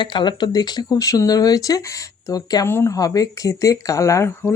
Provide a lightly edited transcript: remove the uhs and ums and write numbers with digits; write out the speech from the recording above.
কালারটা দেখলে খুব সুন্দর হয়েছে। তো কেমন হবে খেতে, কালার হলে।